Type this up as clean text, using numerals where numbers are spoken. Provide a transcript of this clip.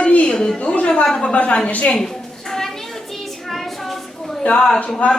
Дуже гарне побажання. Женю. Щоб вони учились хорошо в школі. Так, щоб гарно.